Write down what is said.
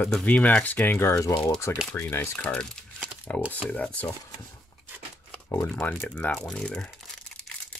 The VMAX Gengar as well looks like a pretty nice card. I will say that, so I wouldn't mind getting that one either.